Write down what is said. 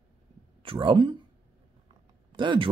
Drum? Is that a drum?